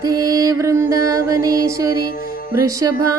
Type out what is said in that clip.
വൃന്ദാവനേശ്വരി. വൃഷഭാ.